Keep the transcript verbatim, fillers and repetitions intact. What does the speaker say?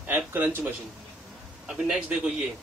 App crunch machine. अभी next देखो ये।